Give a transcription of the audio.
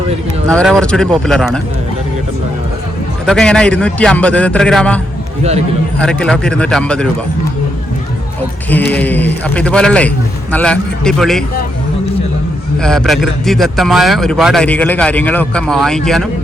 നവര കുറച്ചുകൂടി പോപ്പുലറാണ്. ഇതൊക്കെ എങ്ങനെ? 250. ഇത് എത്ര ഗ്രാമാ? ഇത് അര കിലോ. അര കിലോക്ക് 250 രൂപ. ഓക്കെ, അപ്പോൾ ഇതുപോലുള്ളേ നല്ല അടിപൊളി പ്രകൃതിദത്തമായ ഒരുപാട് അരികൾ കാര്യങ്ങളും ഒക്കെ വാങ്ങിക്കാനും.